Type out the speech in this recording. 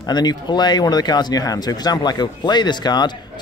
And then you play one of the cards in your hand. So, for example, I could play this card to